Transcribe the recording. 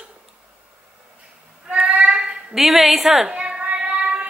Dime, Izan.